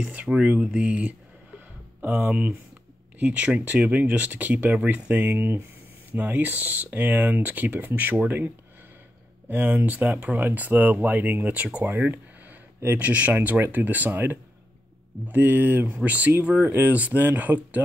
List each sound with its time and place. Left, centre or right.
0.1 s speech: centre
9.5 s speech: right